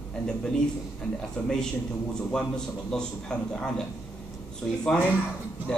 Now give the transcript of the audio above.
And the belief and the affirmation towards the oneness of Allah subhanahu wa ta'ala. So you find that